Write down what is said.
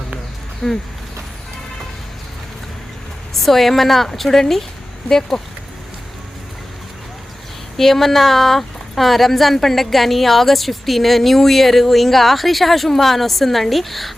So ఏమన్నా చూడండి, దేక్కో ఏమన్నా రంజాన్ పండగ కానీ, August 15, new year, ఇంకా ఆఖరి షహషుంబా అని వస్తుందండి.